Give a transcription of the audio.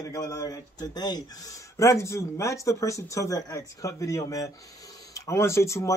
Today, reaction to match the person to their ex cut video, man. I won't say too much.